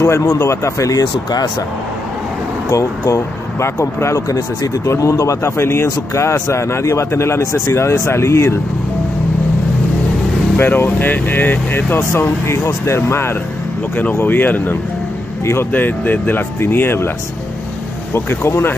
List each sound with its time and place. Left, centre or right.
0.0 s a man's voice: left
2.7 s a man's voice: left
10.6 s speech: left
18.1 s a man's voice: left